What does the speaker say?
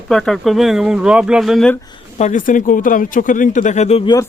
Collect করবেন। এবং র ব্লাডলাইনের পাকিস্তানি কবুতর, আমি চোখের রিংটা দেখাই দেবো ভিউয়ার্স।